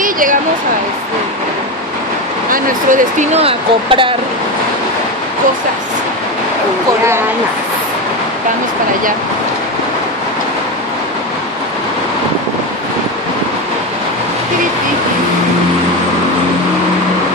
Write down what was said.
Y llegamos a nuestro destino a comprar cosas coreanas. Vamos para allá.